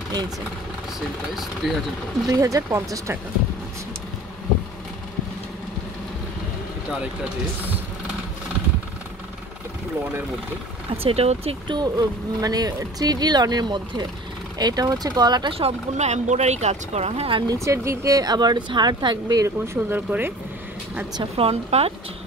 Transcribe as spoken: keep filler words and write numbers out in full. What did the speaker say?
এই যে same price দুই হাজার দুই হাজার পঞ্চাশ টাকা। আচ্ছা, এটা আরেকটা ড্রেস লনের মধ্যে। আচ্ছা, এটা হচ্ছে একটু মানে থ্রি ডি লনের মধ্যে। এটা হচ্ছে গলাটা সম্পূর্ণ এমব্রয়ডারি কাজ করা, হ্যাঁ, আর নিচের দিকে আবার ঝাড় থাকবে এরকম সুন্দর করে। আচ্ছা, ফ্রন্ট পার্ট।